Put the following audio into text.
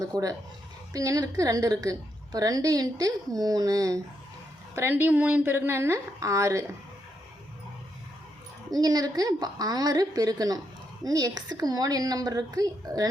கூட. இப்போ இங்கே என்ன இருக்குது? ரெண்டு இருக்குது. இப்போ 2 இன்ட்டு 3. இப்போ ரெண்டையும் மூணையும் பெருக்குனா என்ன? 6. இங்கே என்ன இருக்குது? இப்போ 6 பெருக்கணும். இங்கே எக்ஸுக்கு முன்னாடி என்ன நம்பர் இருக்குது?